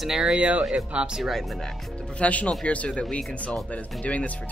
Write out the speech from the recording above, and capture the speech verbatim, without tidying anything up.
Scenario, it pops you right in the neck. The professional piercer that we consult that has been doing this for